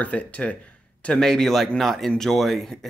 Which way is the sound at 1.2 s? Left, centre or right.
Centre.